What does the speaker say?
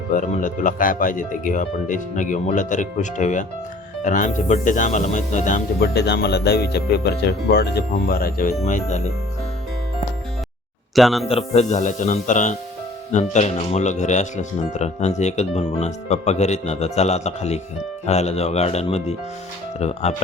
बरं म्हणलं, तुला काय पाहिजे ते घेऊ आपण, टेन्शन न घेऊ, मुलं तरी खुश ठेवूया. कारण आमचे बड्डेच आम्हाला माहीत नव्हते. आमचे बड्डेच आम्हाला 10वीच्या पेपरच्या बोर्डाचे फॉर्म भरायच्या वेळेस माहीत झाले. त्यानंतर फ्रेश झाल्याच्या नंतर नंतर आहे ना, मुलं घरी असल्याच नंतर त्यांचं एकच भनभन असतं, पप्पा घरीच ना, तर चला आता खाली खेळायला जाऊ गार्डनमध्ये. तर आपल्या.